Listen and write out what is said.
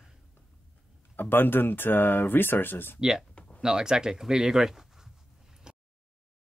Abundant resources. Yeah. No, exactly. Completely agree.